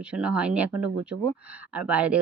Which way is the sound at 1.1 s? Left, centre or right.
Right.